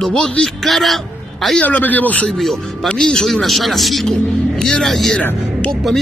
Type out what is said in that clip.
Vos dis cara, ahí háblame que vos sois mío. Para mí soy una sala psico. Y era, y era. Vos para mí.